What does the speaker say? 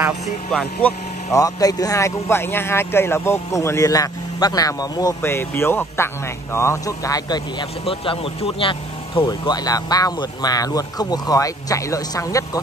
Bao ship toàn quốc. Đó, cây thứ hai cũng vậy nhá, hai cây là vô cùng là liền lạc. Bác nào mà mua về biếu hoặc tặng này, đó, chốt cả hai cây thì em sẽ bớt cho anh một chút nhá. Thổi gọi là bao mượt mà luôn, không có khói, chạy lợi xăng nhất có.